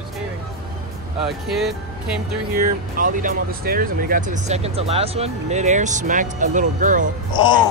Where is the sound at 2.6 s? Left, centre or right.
Right.